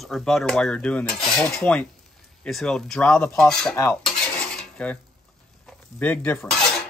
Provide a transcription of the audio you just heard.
Or butter while you're doing this. The whole point is to dry the pasta out, okay? Big difference.